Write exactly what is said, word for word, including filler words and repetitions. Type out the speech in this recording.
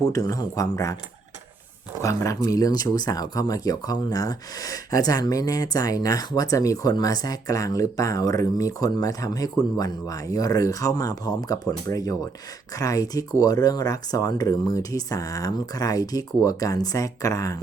พูดถึงเรื่องของความรัก ความรักมีเรื่องชู้สาวเข้ามาเกี่ยวข้องนะ อาจารย์ไม่แน่ใจนะ ว่าจะมีคนมาแทรกกลางหรือเปล่า หรือมีคนมาทำให้คุณหวั่นไหว หรือเข้ามาพร้อมกับผลประโยชน์ ใครที่กลัวเรื่องรักซ้อนหรือมือที่สามใครที่กลัวการแทรกกลาง